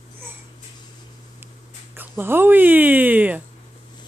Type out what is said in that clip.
Chloe!